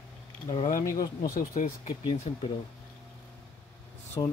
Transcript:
La verdad, amigos, no sé ustedes qué piensen, pero son